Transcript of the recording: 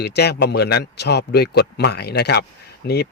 อแจ้งประเมินนั้นชอบด้วยกฎหมายนะครับนี่